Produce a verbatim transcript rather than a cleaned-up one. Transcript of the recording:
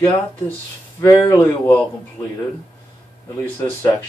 Got this fairly well completed, at least this section.